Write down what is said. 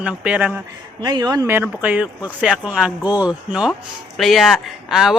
Ng pera ngayon. Meron po kayo kasi akong goal, no? Kaya